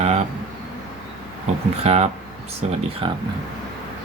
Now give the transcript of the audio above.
บ ขอบคุณครับ สวัสดีครับนะครับ